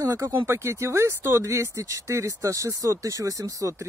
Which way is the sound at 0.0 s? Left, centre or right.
Right.